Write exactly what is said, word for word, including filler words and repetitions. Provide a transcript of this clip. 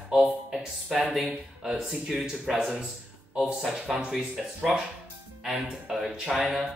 of expanding uh, security presence of such countries as Russia and uh, China.